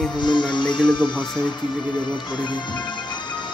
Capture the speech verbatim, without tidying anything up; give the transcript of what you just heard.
हमें लड़ने के लिए तो बहुत सारी चीज़ें की ज़रूरत पड़ेगी।